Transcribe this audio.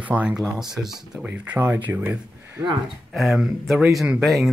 Glasses that we've tried you with. Right. The reason being